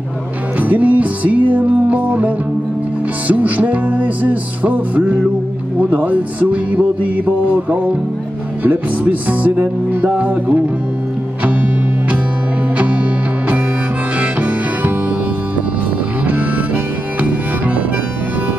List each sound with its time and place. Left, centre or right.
0.6 s music: right
5.8 s speech: right
8.6 s music: right
14.2 s harmonica: right
16.3 s harmonica: right